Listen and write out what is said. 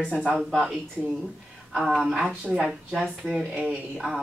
Since I was about 18. Actually, I just did a